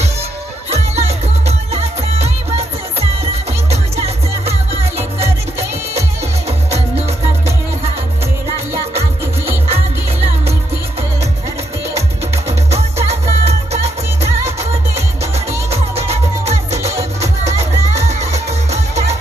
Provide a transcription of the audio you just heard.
हा लाख मोलाचा ऐवज सारा मी तुझ्याच हवाले करते. अनोखा खेळ हा खेळा या आगी आगीला मिठीत धरते. ओठांना ओठांची दाखवू दे गोडी, घड्याळात वाजले 12.